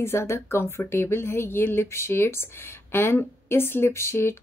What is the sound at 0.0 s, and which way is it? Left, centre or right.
Speech, left.